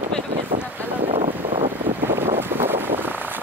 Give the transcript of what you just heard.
Maybe it's not allowed.